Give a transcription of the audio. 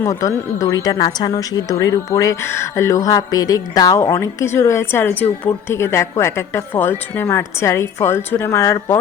মতন দড়িটা নাচানো, সেই দড়ির উপরে লোহা, পেরেক, দাও অনেক কিছু রয়েছে। আর ওই যে উপর থেকে দেখো এক একটা ফল ছুঁড়ে মারছে, আর এই ফল ছুঁড়ে মারার পর।